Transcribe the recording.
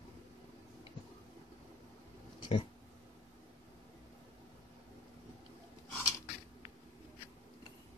Okay.